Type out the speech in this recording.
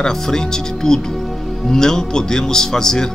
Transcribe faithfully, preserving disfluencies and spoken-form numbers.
À frente de tudo. Não podemos fazer.